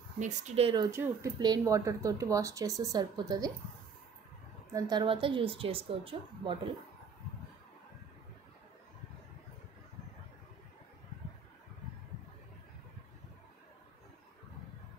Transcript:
Next day రోజు ఉట్టి plain water తోటి వాష్ చేస్తే సరిపోతుంది. దాని తర్వాత యూజ్ చేసుకోవచ్చు బాటిల్.